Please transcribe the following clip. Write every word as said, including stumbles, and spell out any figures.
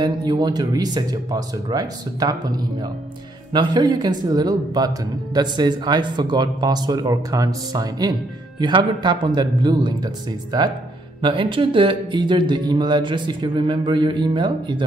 Then you want to reset your password, right? So tap on email. Now here you can see a little button that says I forgot password or can't sign in. You have to tap on that blue link that says that. Now enter the either the email address if you remember your email, either.